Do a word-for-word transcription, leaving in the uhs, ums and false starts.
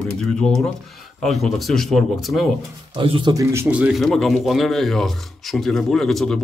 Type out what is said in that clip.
ინდივიდუალურად. აღიქვათ და ქსელში თუ არ გვაქვს წნევა, აი ზუსტად იმ ნიშნულზე იქნება გამოყვანილი, აი აქ შუნტირებული, ეგრეთ წოდებული.